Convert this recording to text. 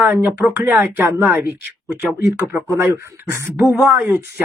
Прокляття навіть, хоча рідко проклинаю, збуваються.